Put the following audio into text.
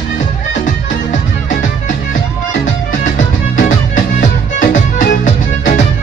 (no speech)